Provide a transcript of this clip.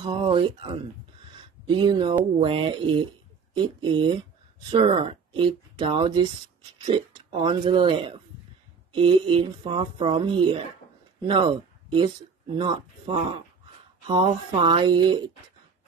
Hoi An. Do you know where it is? Sure, it's down this street on the left. It isn't far from here. No, it's not far. How far is it?